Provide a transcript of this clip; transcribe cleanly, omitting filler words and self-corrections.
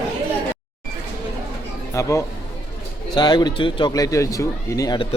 അപ്പോൾ ചായ കുടിച്ചു, ചോക്ലേറ്റ് കഴിച്ചു. ഇനി അടുത്ത.